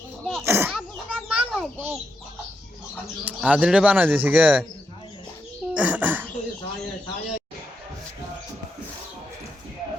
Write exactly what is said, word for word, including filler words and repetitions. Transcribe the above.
আদ্রিটা বানাই দিছি কে?